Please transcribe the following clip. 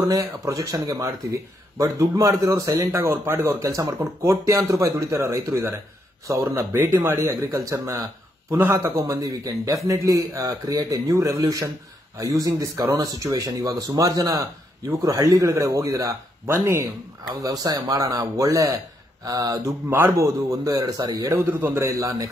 ಪ್ರೊಜೆಕ್ಷನ್ಗೆ ಮಾಡ್ತೀವಿ. ಬಟ್ ದುಡ್ಡು ಮಾಡ್ತಿರೋರು ಸೈಲೆಂಟ್ ಆಗಿ ಅವ್ರ ಪಾಡಿಗೆ ಅವ್ರ ಕೆಲಸ ಮಾಡ್ಕೊಂಡು ಕೋಟ್ಯಾಂತರ ರೂಪಾಯಿ ದುಡಿತಾರ ರೈತರು ಇದ್ದಾರೆ. ಸೊ ಅವ್ರನ್ನ ಭೇಟಿ ಮಾಡಿ ಅಗ್ರಿಕಲ್ಚರ್ನ ಪುನಃ ತಗೊಂಡ್ಬಂದು we can definitely create a new revolution using this corona situation. ಇವಾಗ ಸುಮಾರು ಜನ ಯುವಕರು ಹಳ್ಳಿಗಳ ಕಡೆ ಹೋಗಿದ್ದೀರಾ, ಬನ್ನಿ ವ್ಯವಸಾಯ ಮಾಡೋಣ, ಒಳ್ಳೆ ದುಡ್ಡು ಮಾಡ್ಬೋದು, 1-2 ಸಾರಿ ಎಡವುದ್ರು ತೊಂದರೆ ಇಲ್ಲ.